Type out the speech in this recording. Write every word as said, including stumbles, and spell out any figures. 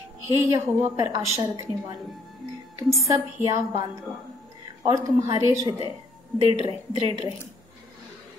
हे यहोवा पर आशा रखने वालों, तुम सब हियाव बांधो और तुम्हारे हृदय दृढ़ रहे दृढ़ रहे।